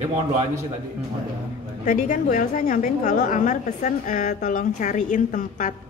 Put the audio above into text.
Ya mohon doanya sih tadi. Mohon doa. Tadi kan Bu Elsa nyampein kalau Amar pesan tolong cariin tempat.